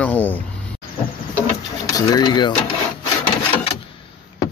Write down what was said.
A hole. So there you go.